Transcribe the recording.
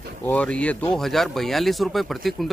और ये 2042 रुपये प्रति क्विंटल।